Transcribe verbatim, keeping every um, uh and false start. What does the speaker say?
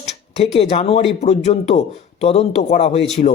থেকে জানুয়ারি পর্যন্ত তদন্ত করা হয়েছিল।